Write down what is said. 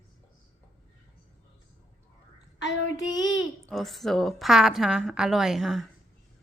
อร่อยดี โอ้โหพลาดฮะ อร่อยฮะ